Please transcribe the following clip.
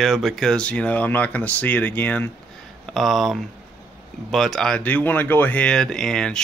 Because, you know, I'm not going to see it again. But I do want to go ahead and